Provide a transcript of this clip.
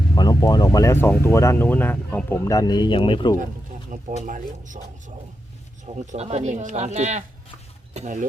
ของน้องปอนออกมาแล้ว2ตัวด้านนู้นนะของผมด้านนี้ยังไม่โผล่ น้องปอนมาแล้วสองสอง สองสองกับหนึ่งสองจุด ไหนเลย